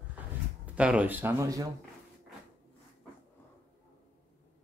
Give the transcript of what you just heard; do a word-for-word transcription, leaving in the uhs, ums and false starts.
Второй санузел.